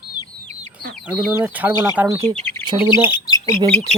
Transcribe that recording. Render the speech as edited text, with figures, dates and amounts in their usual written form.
আমি কিন্তু বন্ধুরা ছাড়বো না, কারণ কি ছেড়ে দিলে বেজি খেয়ে।